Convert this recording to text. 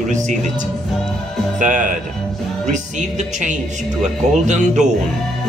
Receive it. Third, receive the change to a golden dawn.